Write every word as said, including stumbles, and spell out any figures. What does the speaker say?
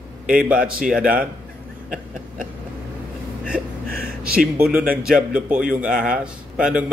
Eva at si Adan. Simbolo ng dyablo po yung ahas. Paano